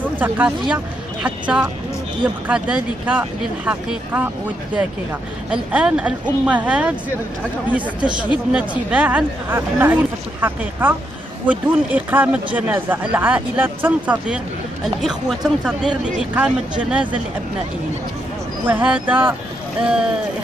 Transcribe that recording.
الثقافية حتى يبقى ذلك للحقيقة والذاكرة. الآن الأمهات يستشهدن تباعا معرفة الحقيقة ودون إقامة جنازة. العائلة تنتظر، الإخوة تنتظر لإقامة جنازة لأبنائهم، وهذا.